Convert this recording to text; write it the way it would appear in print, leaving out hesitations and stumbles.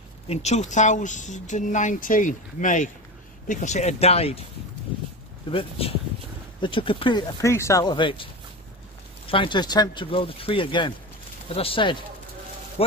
In 2019, May, because it had died. They took a piece out of it, trying to attempt to grow the tree again. As I said,